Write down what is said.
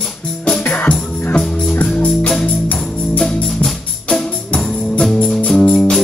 (no speech)